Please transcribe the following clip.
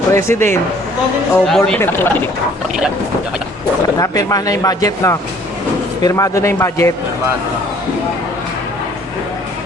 President o board member. Napirmahan na yung budget, no? Pirmado na yung budget. Pirmado.